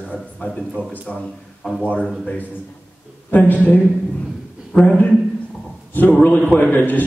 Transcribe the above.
I've been focused on water in the basin. Thanks, Dave. Brandon? So really quick, I just